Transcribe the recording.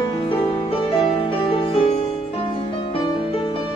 (no speech)